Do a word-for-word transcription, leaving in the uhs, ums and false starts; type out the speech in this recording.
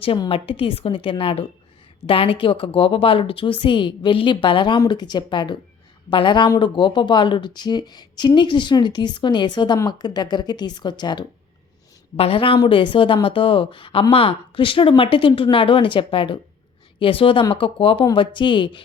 మట్టి తీసుకుని తిన్నాడు. దానికి ఒక గోపబాలుడు చూసి వెళ్ళి బలరాముడికి చెప్పాడు. బలరాముడు గోపబాలుడు చి చిన్ని కృష్ణుడిని తీసుకుని యశోదమ్మకి దగ్గరికి తీసుకొచ్చారు. బలరాముడు యశోదమ్మతో, అమ్మ, కృష్ణుడు మట్టి తింటున్నాడు అని చెప్పాడు. యశోదమ్మకు కోపం వచ్చి